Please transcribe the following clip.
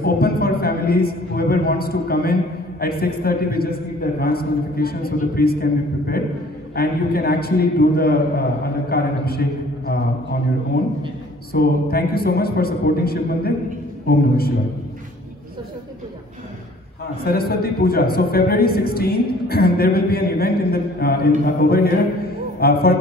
Open for families, whoever wants to come in at 6:30, we just need the advance notification so the priest can be prepared, and you can actually do the Alankar and Abhishek on your own. So thank you so much for supporting Shiv Mandir. Om Namah Shivaya. Saraswati Puja. Saraswati Puja. So February 16th, there will be an event over here for.